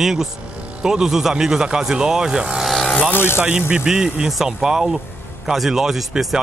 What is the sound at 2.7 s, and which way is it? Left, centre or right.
Vehicle, centre.